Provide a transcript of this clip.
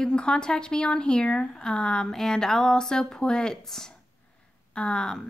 You can contact me on here, and I'll also put